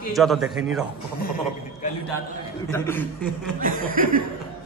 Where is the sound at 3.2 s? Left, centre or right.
Right.